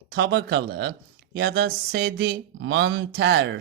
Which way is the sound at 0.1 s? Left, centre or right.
Right.